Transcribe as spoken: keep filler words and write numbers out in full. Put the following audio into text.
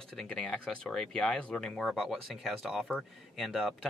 In getting access to our A P Is, learning more about what Sync has to offer, and uh, potentially